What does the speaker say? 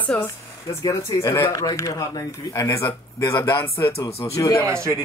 So let's get a taste of that right here at Hot 93. And there's a dancer too, so she'll demonstrate the